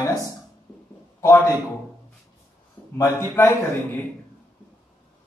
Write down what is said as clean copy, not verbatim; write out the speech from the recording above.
Minus cot A को multiply करेंगे।